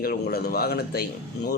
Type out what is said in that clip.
நீங்கள் உங்களது வாகனத்தை 100.